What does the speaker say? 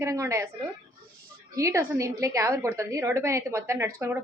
ఉన్నాయి అసలు. హీట్ వస్తుంది ఇంట్లోకి, ఆవిరి కొడుతుంది. రోడ్డు పైన అయితే మొత్తం నడుచుకొని కూడా.